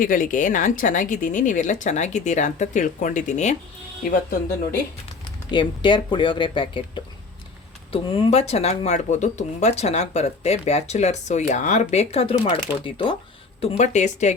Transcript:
ಗಳಿಗೆ ನಾನು ಚೆನ್ನಾಗಿದ್ದೀನಿ, ನೀವೆಲ್ಲ ಚೆನ್ನಾಗಿದ್ದೀರಾ ಅಂತ ತಿಳ್ಕೊಂಡಿದ್ದೀನಿ. ಇವತ್ತೊಂದು ನೋಡಿ MTR puliyogare packet ತುಂಬ ಚೆನ್ನಾಗಿ ಮಾಡ್ಬೋದು, ತುಂಬ ಚೆನ್ನಾಗಿ ಬರುತ್ತೆ. ಬ್ಯಾಚುಲರ್ಸು ಯಾರು ಬೇಕಾದರೂ ಮಾಡ್ಬೋದು. ಇದು ತುಂಬ ಟೇಸ್ಟಿಯಾಗಿ.